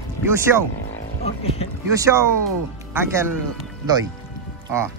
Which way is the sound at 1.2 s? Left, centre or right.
Centre.